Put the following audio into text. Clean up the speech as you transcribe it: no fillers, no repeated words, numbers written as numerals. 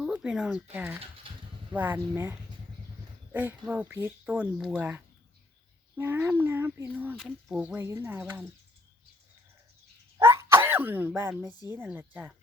พี่น้องจ้า หวานไหม เอ้ยเว้าผิดต้นบัว งามงามพี่น้องกันปลูกไว้อยู่หน้าบ้าน บ้านแม่ซีนั่นแหละจ้ะ